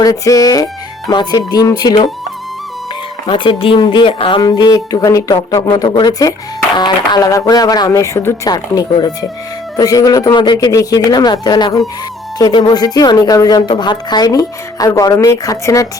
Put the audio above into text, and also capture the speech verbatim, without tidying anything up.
করেছে মাছের ডিম ছিল, মাছের ডিম দিয়ে আম দিয়ে একটুখানি টক টক মতো করেছে, আর আলাদা করে আবার আমের শুধু চাটনি করেছে। তো সেগুলো তোমাদেরকে দেখিয়ে দিলাম। রাত্রেবেলা এখন খেতে বসেছি। অনেক রুজান তো ভাত খায়নি, আর গরমে খাচ্ছে না। ঠিক।